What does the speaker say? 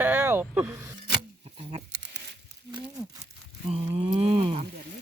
ว งัดงัด